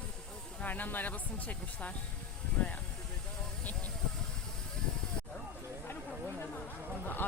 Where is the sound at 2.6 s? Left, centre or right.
Centre.